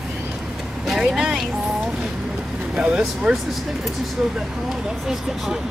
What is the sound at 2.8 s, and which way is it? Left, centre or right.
Speech, centre.